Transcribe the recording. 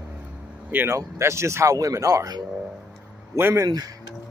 You know, that's just how women are. Women.